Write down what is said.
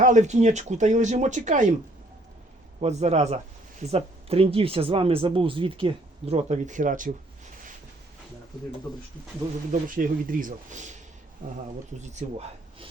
В тінячку та й лежимо, чекаємо. От зараза. Затрендівся з вами, забув, звідки дрота відхерачив. Зараз подивлюсь, добре, що я його відрізав. Ага, от тут звідси во.